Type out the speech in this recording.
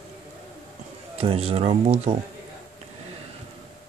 Тач заработал.